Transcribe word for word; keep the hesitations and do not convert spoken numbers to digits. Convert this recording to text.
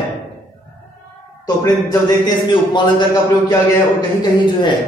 तो अपने जब देखते हैं इसमें उपमा अलंकार का प्रयोग किया गया है और कहीं कहीं जो है।